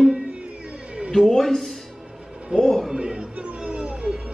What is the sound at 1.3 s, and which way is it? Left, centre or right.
A man's voice, centre.